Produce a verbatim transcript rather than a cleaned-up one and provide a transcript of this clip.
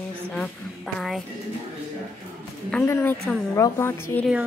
So bye. I'm gonna make some Roblox videos.